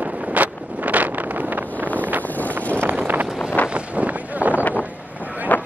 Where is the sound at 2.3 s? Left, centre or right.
Left.